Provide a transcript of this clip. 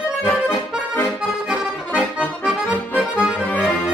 (no speech)